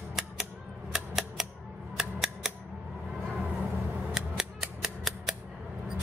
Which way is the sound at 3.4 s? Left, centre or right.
Right.